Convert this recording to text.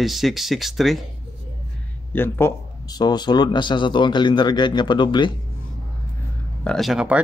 663. Yan po. So sulod na siya sa tuang calendar guide nga padoble. Kana siya nga part.